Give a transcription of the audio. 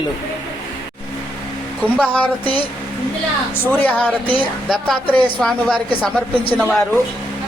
కుంభహారతి, సూర్యహారతి దత్తాత్రేయ స్వామి వారికి సమర్పించిన వారు.